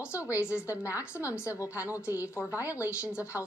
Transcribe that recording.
Also raises the maximum civil penalty for violations of health.